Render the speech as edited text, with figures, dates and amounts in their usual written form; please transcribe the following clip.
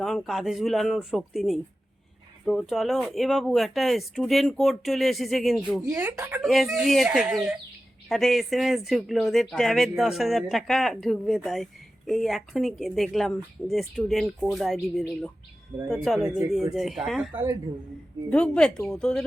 কারণ কাঁধে ঝুলানোর শক্তি নেই। তো চলো, এ বাবু, একটা স্টুডেন্ট কোড চলে এসেছে কিন্তু এসবিএ থেকে, একটা SMS ঢুকলো, ওদের ট্যাবের 10,000 টাকা ঢুকবে। তাই এই এখনই দেখলাম যে student code ID বেরোলো। তো চলো বেরিয়ে যাই। হ্যাঁ, ঢুকবে তো তোদের।